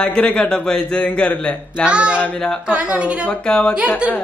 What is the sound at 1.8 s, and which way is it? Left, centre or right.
Speech, right.